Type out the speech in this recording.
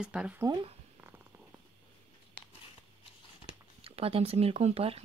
Parfum. Poate am să mi-l cumpăr.